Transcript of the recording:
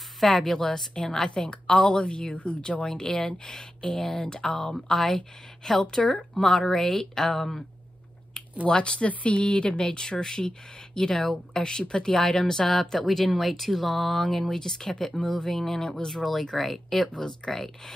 Fabulous. And I thank all of you who joined in, and I helped her moderate, watch the feed, and made sure she, you know, as she put the items up, that we didn't wait too long and we just kept it moving, and it was really great. It was great.